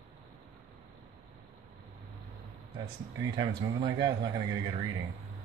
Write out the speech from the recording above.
That's anytime it's moving like that, it's not going to get a good reading.